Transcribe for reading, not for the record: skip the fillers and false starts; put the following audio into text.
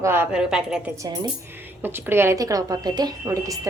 పెరుగు ప్యాకెట్ అయితే తెచ్చానండి. చిక్కుడుకాయలు అయితే ఇక్కడ ఒక పక్క అయితే ఉడికిస్తాను.